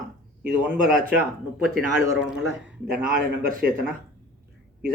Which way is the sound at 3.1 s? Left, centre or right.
Right.